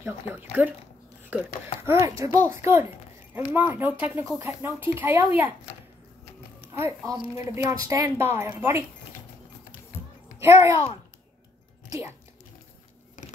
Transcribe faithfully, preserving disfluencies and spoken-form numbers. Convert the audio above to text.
Yo, yo, you good? Good. Alright, they're both good. Never mind, no technical, no T K O yet. Alright, I'm gonna be on standby, everybody. Carry on. The end.